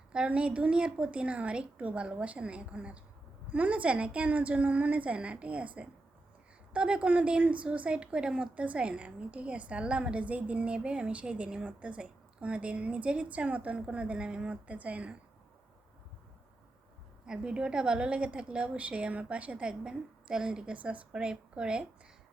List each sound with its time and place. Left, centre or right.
0.1 s a woman's voice: right
17.2 s a woman's voice: centre
21.1 s a woman's voice: centre